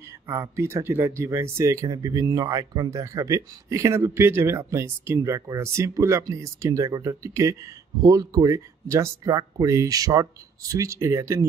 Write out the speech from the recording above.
P30 Lite ডিভাইসে এখানে বিভিন্ন আইকন দেখাবে। এখানে আপনি পেয়ে যাবেন আপনার screen recorder. Simple আপনি স্ক্রিন রেকর্ডারটিকে হোল্ড করে জাস্ট ট্র্যাক করে এই শর্ট সুইচ এরিয়াতে নিয়ে।